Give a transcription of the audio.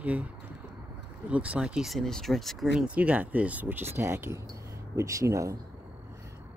It looks like he's in his dress greens. You got this, which is tacky, which, you know.